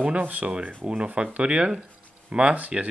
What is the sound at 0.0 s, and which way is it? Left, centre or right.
Rub, right.